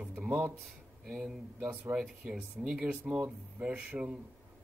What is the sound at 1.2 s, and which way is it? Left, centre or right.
Speech, centre.